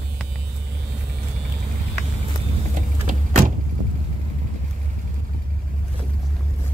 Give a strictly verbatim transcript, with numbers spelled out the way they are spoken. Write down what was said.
(no speech)